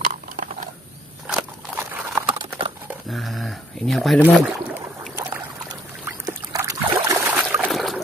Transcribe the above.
Nah, ini apa ya teman?